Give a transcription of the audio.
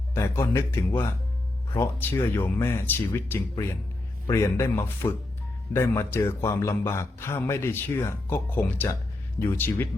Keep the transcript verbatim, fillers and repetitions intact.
แต่ก็นึกถึงว่า เพราะเชื่อโยมแม่ชีวิตจึงเปลี่ยน เปลี่ยนได้มาฝึก ได้มาเจอความลำบาก ถ้าไม่ได้เชื่อก็คงจะอยู่ชีวิต